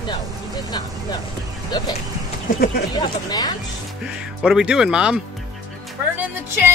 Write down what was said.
No, you did not. No. Okay. Do you have a match? What are we doing, Mom? Burning the chain.